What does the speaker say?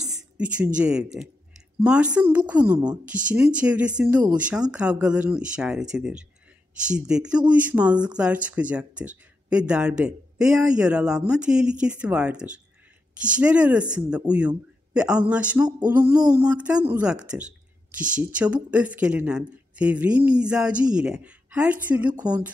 3. evde. Mars'ın bu konumu kişinin çevresinde oluşan kavgaların işaretidir. Şiddetli uyuşmazlıklar çıkacaktır ve darbe veya yaralanma tehlikesi vardır. Kişiler arasında uyum ve anlaşma olumlu olmaktan uzaktır. Kişi çabuk öfkelenen fevri mizacı ile her türlü kontrol